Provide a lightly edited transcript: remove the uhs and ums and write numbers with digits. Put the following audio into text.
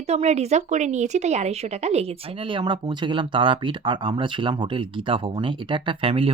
তো আমরা রিজার্ভ করে নিয়েছি, তাই 250 টাকা লেগেছে। ফাইনালি আমরা পৌঁছে গেলাম তারাপীঠ, আর আমরা ছিলাম হোটেল গীতা ভবনে। এটা একটা ফ্যামিলি।